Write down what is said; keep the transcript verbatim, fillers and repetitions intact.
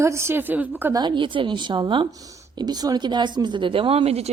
Hadis-i şeriflerimiz bu kadar yeter inşallah. Bir sonraki dersimizde de devam edeceğiz.